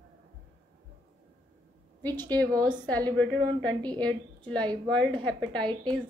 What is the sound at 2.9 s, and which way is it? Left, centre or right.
A woman's voice, centre.